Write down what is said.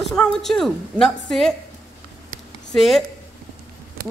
What's wrong with you? No, sit. Sit.